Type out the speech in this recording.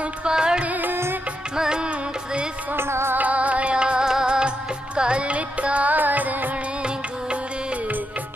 पढ़ मंत्र सुनाया, कल तारण गुर।